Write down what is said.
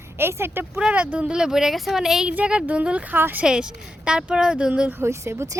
এই সাইডটা পুরো দুন্দুলে ভরে গেছে, মানে এই জায়গার দুন্দুল খাওয়া শেষ, তারপরেও দুন্দুল হয়েছে, বুঝছে।